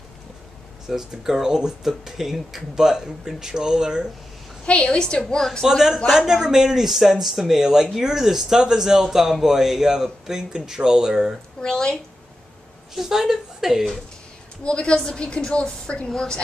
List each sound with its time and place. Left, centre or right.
0.8 s speech: centre
4.6 s a woman's voice: left
5.7 s speech: centre
11.6 s a woman's voice: centre
12.9 s speech: centre
14.6 s a woman's voice: left